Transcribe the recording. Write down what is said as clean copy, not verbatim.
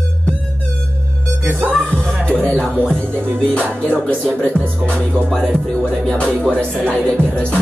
Tú eres la mujer de mi vida, quiero que siempre estés conmigo. Para el frío eres mi abrigo, eres el aire que respiro.